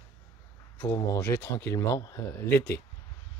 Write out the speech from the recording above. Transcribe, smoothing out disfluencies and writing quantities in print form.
pour manger tranquillement l'été.